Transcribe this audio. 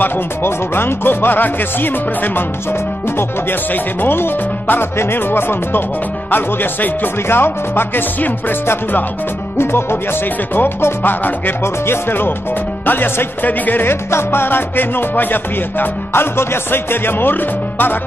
Con polvo blanco para que siempre te manso, un poco de aceite mono para tenerlo a tu antojo, algo de aceite obligado para que siempre esté a tu lado, un poco de aceite coco para que por ti esté loco, dale aceite de higuereta para que no vaya fiesta, algo de aceite de amor para